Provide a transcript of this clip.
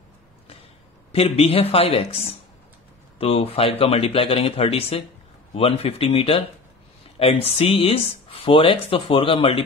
फिर बी है 5x, तो 5 का मल्टीप्लाई करेंगे 30 से, 150 metre. And C is 4x, तो 4 का।